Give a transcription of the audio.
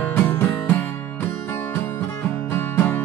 (no speech)